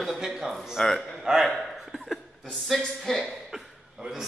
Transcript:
The pick comes. All right. All right. The sixth pick of the